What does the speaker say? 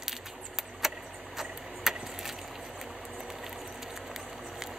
(no speech)